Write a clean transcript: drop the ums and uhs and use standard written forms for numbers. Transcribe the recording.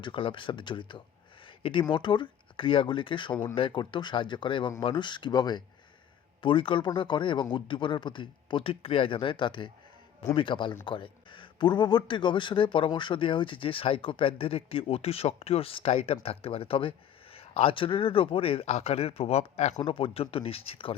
কার্যকলাপের সাথে জড়িত। এটি মোটর ক্রিয়াগুলিকে সমন্বয় করতেও সাহায্য করে এবং মানুষ কীভাবে পরিকল্পনা করে এবং উদ্দীপনার প্রতি প্রতিক্রিয়া জানায় তাতে ভূমিকা পালন করে। পূর্ববর্তী গবেষণায় পরামর্শ দেওয়া হয়েছে যে সাইকোপ্যাথদের একটি অতি সক্রিয় স্ট্রাইটাম থাকতে পারে, তবে আচরণের ওপর এর আকারের প্রভাব এখনও পর্যন্ত নিশ্চিত করা।